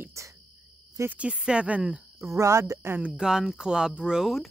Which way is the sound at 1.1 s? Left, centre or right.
Centre.